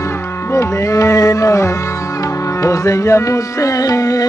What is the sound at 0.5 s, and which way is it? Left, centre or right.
Music, left.